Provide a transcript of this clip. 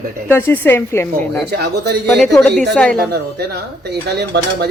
भेटेल. तशी same flame मिळणार. याच्या अगोदर जे पण हे थोडं दिसायला. बर्नर होते ना, ते इटालियन बर्नर.